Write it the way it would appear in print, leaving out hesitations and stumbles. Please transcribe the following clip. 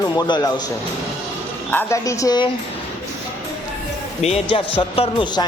Model આવશે. આ ગાડી છે 2017નું.